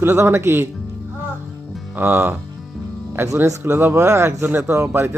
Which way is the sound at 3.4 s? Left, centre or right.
Right.